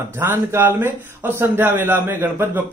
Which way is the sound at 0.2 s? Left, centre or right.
Right.